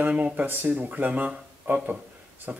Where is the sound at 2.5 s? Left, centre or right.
Right.